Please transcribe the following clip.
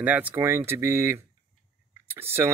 And that's going to be